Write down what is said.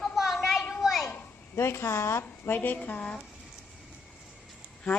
เขาวางได้ด้วย ด้วยครับ ไว้ด้วยครับ หา